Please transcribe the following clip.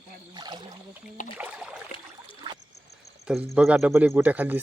तर बघा, डबल एक गोट्या खाली.